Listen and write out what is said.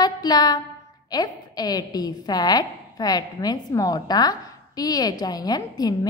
पतला। FAT fat, fat means मोटा। THIN thin।